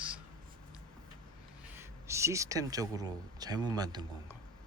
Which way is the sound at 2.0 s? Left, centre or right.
Centre.